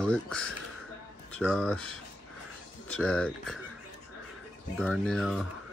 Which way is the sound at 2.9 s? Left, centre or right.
Centre.